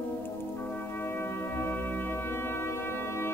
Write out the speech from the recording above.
(no speech)